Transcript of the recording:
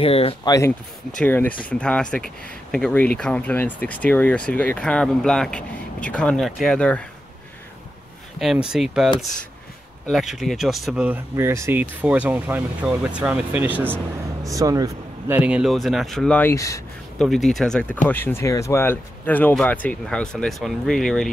Here, I think the interior in this is fantastic. I think it really complements the exterior. So you've got your carbon black with your cognac leather, M seat belts, electrically adjustable rear seat, 4-zone climate control with ceramic finishes, sunroof letting in loads of natural light, lovely details like the cushions here as well. There's no bad seat in the house on this one. Really, really